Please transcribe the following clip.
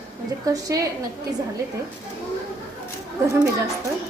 म्हणजे कसे नक्की झाले ते. गरम आहे जास्त.